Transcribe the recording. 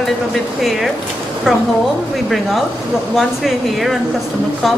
A little bit here from home, we bring out. Once we're here and customer come,